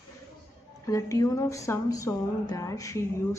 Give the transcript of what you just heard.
The tune of some song that she used.